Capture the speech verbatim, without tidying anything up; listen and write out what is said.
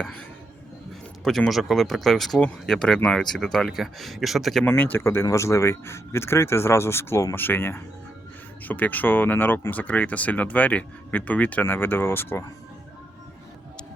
Потім, уже коли приклею скло, я приєднаю ці детальки. І ще такий моментик один важливий. Відкрийте зразу скло в машині, щоб якщо ненароком закриєте сильно двері, від повітря не видавило скло.